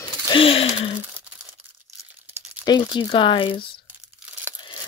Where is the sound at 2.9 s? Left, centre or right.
Left.